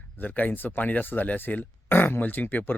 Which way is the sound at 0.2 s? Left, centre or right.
Left.